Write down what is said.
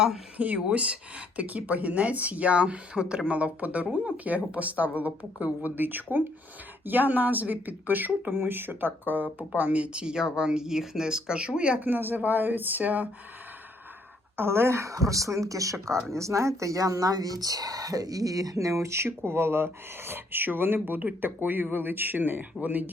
І ось такий пагінець я отримала в подарунок, я його поставила поки у водичку. Я назви підпишу, тому що так по пам'яті я вам їх не скажу, як називаються. Але рослинки шикарні. Знаєте, я навіть і не очікувала, що вони будуть такої величини. Вони